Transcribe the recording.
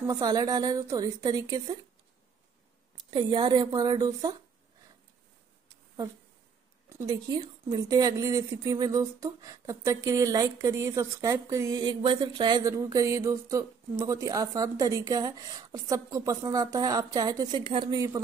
मसाला डाला है दोस्तों। और इस तरीके से तैयार है हमारा डोसा। और देखिए, मिलते हैं अगली रेसिपी में दोस्तों। तब तक के लिए लाइक करिए, सब्सक्राइब करिए, एक बार इसे ट्राई ज़रूर करिए दोस्तों। बहुत ही आसान तरीका है और सबको पसंद आता है। आप चाहे तो इसे घर में ही बना।